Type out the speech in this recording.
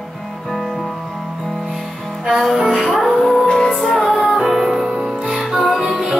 A hotel room, only me.